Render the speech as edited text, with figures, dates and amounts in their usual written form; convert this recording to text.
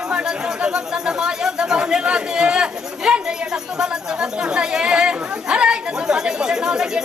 Idathu ಬಲತ್ತು ಬತ್ತೊಂಡಯೇ.